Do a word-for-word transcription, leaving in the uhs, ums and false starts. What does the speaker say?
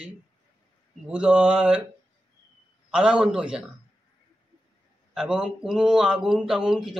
বোধ হয় আধা ঘন্টা হয়েছে না, এবং কোনো আগুন টাগুন কিছু।